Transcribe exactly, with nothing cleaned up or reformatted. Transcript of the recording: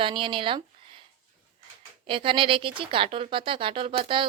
বানিয়ে নিলাম। এখানে রেখেছি কাটল পাতা। কাটল পাতা।